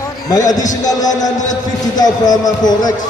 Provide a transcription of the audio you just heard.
May additional 150 daw from Forex.